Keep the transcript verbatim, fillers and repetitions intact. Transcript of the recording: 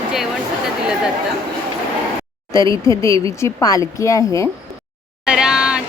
जेवण सुद्धा दिलं जातं. तर इथे देवीची पालखी आहे. जरा.